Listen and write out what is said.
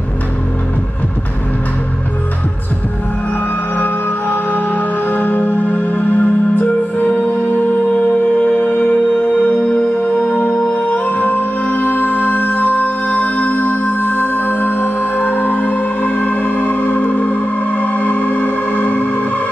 (no speech)